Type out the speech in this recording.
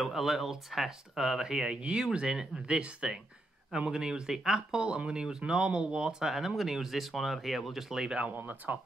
A little test over here using this thing. And we're going to use the apple, I'm going to use normal water, and then we're going to use this one over here. We'll just leave it out on the top.